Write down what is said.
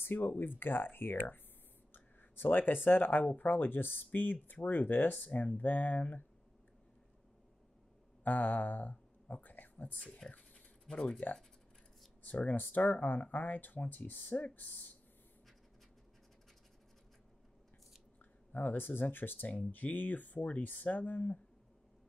See what we've got here. So like I said, I will probably just speed through this and then, okay, let's see here. What do we got? So we're going to start on I-26. Oh, this is interesting. G47.